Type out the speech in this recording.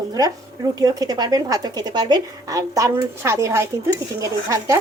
বন্ধুরা, রুটিও খেতে পারবেন, ভাতও খেতে পারবেন, আর দারুণ স্বাদের হয় কিন্তু চিচিঙ্গের এই ঝালটা।